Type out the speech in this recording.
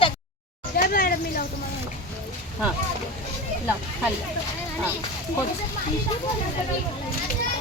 Madam, मी लावतो मला. हां, लाव खाली. हां, खोल.